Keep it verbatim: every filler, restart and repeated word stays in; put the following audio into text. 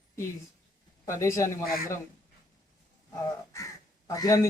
ఈ ప్రదేశాన్ని మనందరం ఆ, అభినందించాలి.